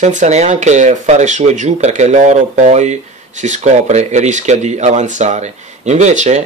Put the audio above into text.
Senza neanche fare su e giù, perché l'oro poi si scopre e rischia di avanzare. Invece